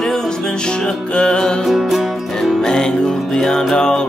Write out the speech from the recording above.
News been shook up and mangled beyond all.